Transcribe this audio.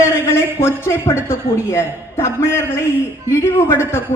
தமிழர்களை கொச்சைப்படுத்தக்கூடிய, தமிழர்களை இழிவுபடுத்தக்கூடிய.